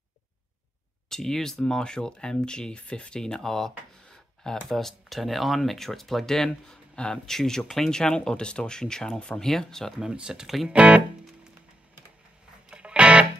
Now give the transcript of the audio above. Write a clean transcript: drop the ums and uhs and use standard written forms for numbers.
To use the Marshall MG15R, first turn it on, make sure it's plugged in. Choose your clean channel or distortion channel from here. So at the moment it's set to clean.